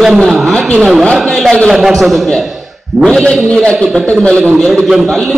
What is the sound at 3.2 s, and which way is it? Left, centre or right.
Speech, centre.